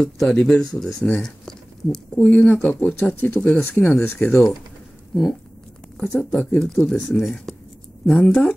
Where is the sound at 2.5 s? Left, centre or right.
Left.